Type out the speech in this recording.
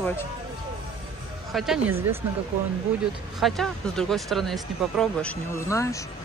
Хотя неизвестно, какой он будет. Хотя, с другой стороны, если не попробуешь, не узнаешь.